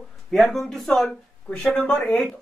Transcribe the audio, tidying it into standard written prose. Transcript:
We are going to solve question number 8.